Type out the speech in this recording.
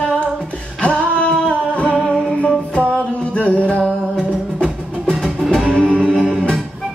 Ha, van Falu.